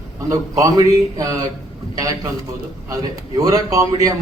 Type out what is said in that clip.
ಒಂದು comedy character ಅನ್ಬೋದು, ಆದರೆ ಇವರ ಕಾಮಿಡಿಯ.